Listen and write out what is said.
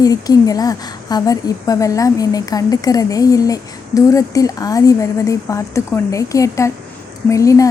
இருக்கீங்களா? அவர் இப்பவெல்லாம் என்னைக் கண்டுக்கறதே இல்லை. தூரத்தில் ஆதி வருவதைப் பார்த்துக் கொண்டே கேட்டாள். மெல்லினா.